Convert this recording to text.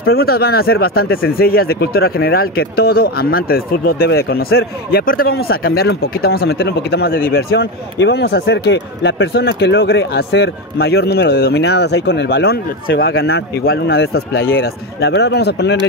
Las preguntas van a ser bastante sencillas, de cultura general, que todo amante del fútbol debe de conocer. Y aparte vamos a cambiarle un poquito, vamos a meterle un poquito más de diversión y vamos a hacer que la persona que logre hacer mayor número de dominadas ahí con el balón se va a ganar igual una de estas playeras. La verdad vamos a ponerle